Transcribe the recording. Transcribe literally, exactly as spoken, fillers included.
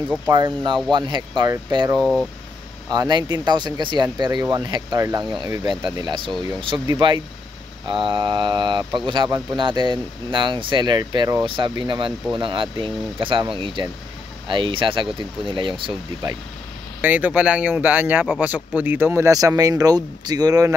Mango farm na one hectare, pero uh, nineteen thousand kasi yan, pero yung one hectare lang yung ibibenta nila. So yung subdivide, uh, pag-usapan po natin ng seller, pero sabi naman po ng ating kasamang agent ay sasagutin po nila yung subdivide. Ganito pa lang yung daan niya, papasok po dito mula sa main road siguro.